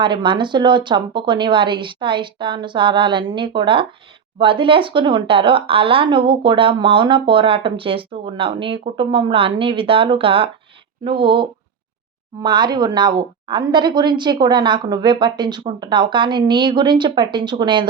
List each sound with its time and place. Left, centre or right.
0.0 s speech: centre